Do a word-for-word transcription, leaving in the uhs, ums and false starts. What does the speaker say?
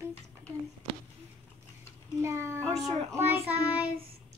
No. Oh, sure, Bye, guys.